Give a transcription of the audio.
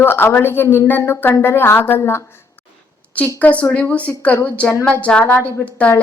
ಅವಳಿಗೆ ನಿನ್ನನ್ನು ಕಂಡರೆ ಆಗಲ್ಲ. ಚಿಕ್ಕ ಸುಳಿವು ಸಿಕ್ಕರೂ ಜನ್ಮ ಜಾಲಾಡಿಬಿಡ್ತಾಳೆ.